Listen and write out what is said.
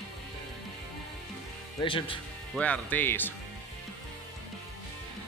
We should wear these.